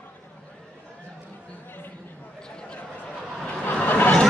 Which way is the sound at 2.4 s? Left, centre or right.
Centre.